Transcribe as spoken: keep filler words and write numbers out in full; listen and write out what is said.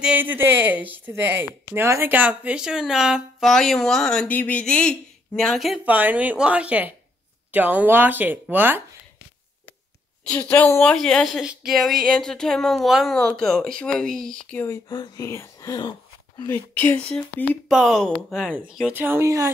Day today is today. Now I got Official Enough Volume one on D V D. Now I can finally watch it. Don't watch it. What? Just don't watch it. That's a scary Entertainment one logo. It's very scary. Oh my goodness, people. You tell me how.